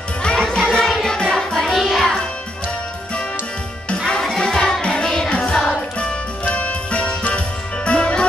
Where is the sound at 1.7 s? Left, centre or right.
Centre.